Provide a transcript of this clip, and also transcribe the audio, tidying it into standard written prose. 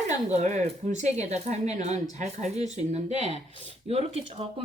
걸 분쇄기에다 갈면은 잘 갈릴 수 있는데 요렇게 조금.